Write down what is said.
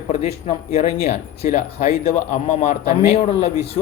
പ്രദക്ഷിണം ഇറങ്ങിയാൽ ചില ഹൈന്ദവ അമ്മമാർ തന്നെയോടുള്ള.